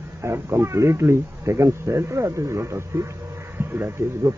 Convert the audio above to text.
I have completely taken shelter at his lotus feet. That is.